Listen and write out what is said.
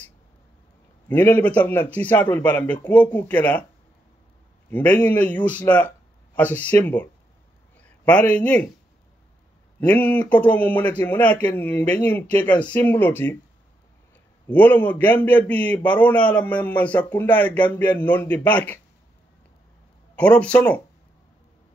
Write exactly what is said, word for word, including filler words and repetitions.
Ñinel be tar na tisatol bala mbe kuwo ku kela mbe ñiŋ ne use la as a symbol. Bare ñiŋ ñiŋ koto mu muneti muna ke mbe ñiŋ ke kan symbol ti wolo mo Gambia bi barona la man sakunda e Gambia nondi back. Corruption o.